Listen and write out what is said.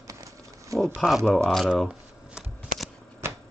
Old Pablo auto.